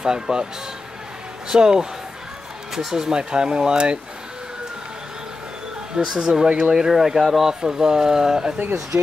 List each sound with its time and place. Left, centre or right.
0.0 s speech: centre
1.5 s speech: centre
5.9 s speech: centre
7.6 s speech: centre